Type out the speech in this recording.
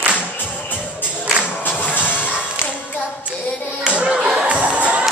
I think I did it again.